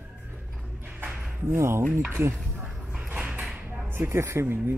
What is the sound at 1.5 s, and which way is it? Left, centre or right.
Speech, right.